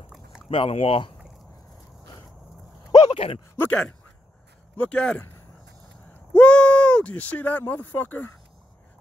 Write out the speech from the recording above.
Malinois. Oh, look at him. Look at him. Look at him. Woo! Do you see that motherfucker?